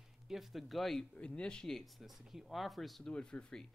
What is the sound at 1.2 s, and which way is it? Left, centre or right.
Speech, left.